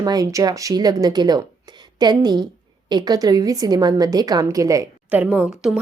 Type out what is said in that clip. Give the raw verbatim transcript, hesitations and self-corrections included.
यांच्याशी लग्न केलं. त्यांनी एकत्र विविध सिनेमांमध्ये काम केलंय. तर मग तुम्हा.